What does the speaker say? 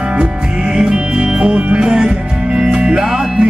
Hogy én ott legyek, látni.